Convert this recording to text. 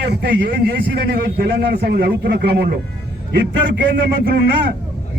చెప్తే ఏం చేసిందని ఈరోజు తెలంగాణ సమాజం అడుగుతున్న క్రమంలో ఇద్దరు కేంద్ర మంత్రులు ఉన్నా.